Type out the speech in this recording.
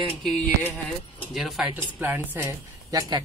कि ये है जेरोफाइटस प्लांट्स है या।